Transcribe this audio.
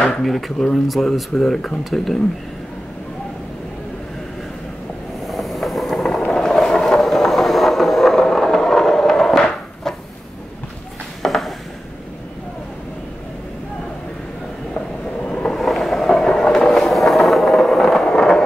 I can get a couple of runs like this without it contacting.